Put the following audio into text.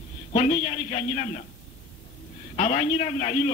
Ko ni ɲari ka ɲina mina. A wa ɲina mina, a di lɔ.